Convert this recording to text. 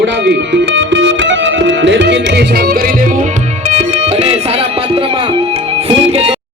ધોવડાવી નેપકિનથી સાફ કરી દેવું અને સારા પાત્રમાં ફૂલ કે.